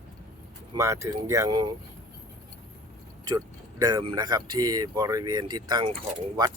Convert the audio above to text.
มาถึงยัง จุดเดิมนะครับที่บริเวณที่ตั้งของวัด